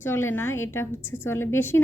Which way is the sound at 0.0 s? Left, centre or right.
Centre.